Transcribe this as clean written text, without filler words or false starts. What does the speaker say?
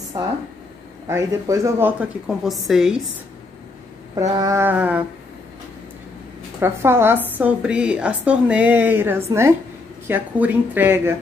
Aí depois eu volto aqui com vocês pra falar sobre as torneiras, né? Que a Cury entrega.